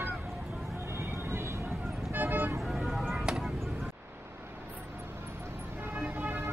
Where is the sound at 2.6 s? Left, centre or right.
Centre.